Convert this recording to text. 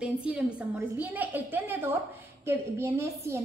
Utensilio, mis amores. Viene el tenedor que viene siendo.